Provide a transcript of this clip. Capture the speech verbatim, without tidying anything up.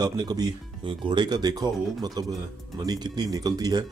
आपने कभी घोड़े का देखा हो, मतलब मनी कितनी निकलती है।